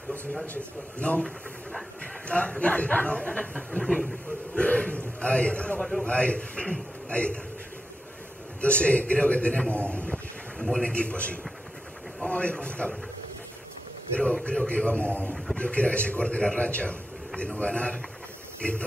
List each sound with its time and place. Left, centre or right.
0.9 s a man's voice: left
3.8 s speech: centre
4.6 s speech: left
5.8 s a man's voice: centre
6.0 s speech: left
8.5 s a man's voice: left
14.1 s speech: left
14.9 s a man's voice: left